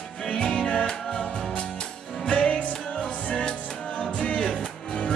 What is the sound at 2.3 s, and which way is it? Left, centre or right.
Music, left.